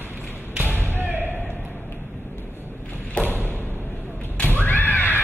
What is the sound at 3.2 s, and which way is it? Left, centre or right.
Thump, right.